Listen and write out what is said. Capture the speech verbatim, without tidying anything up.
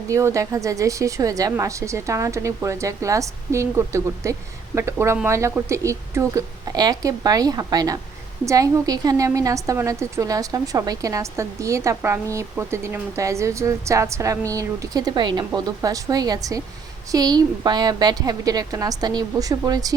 দিয়েও দেখা যায় যে শেষ হয়ে যায়, মাস শেষে টানাটানি পড়ে যায় গ্লাস ক্লিন করতে করতে, বাট ওরা ময়লা করতে একটু একেবারেই হাঁপায় না। যাই হোক, এখানে আমি নাস্তা বানাতে চলে আসলাম। সবাইকে নাস্তা দিয়ে তারপর আমি প্রতিদিনের মতো অ্যাজ ইউজুয়াল চা ছাড়া আমি রুটি খেতে পারি না, বদভ্যাস হয়ে গেছে, সেই ব্যাড হ্যাবিটের একটা নাস্তা নিয়ে বসে পড়েছি।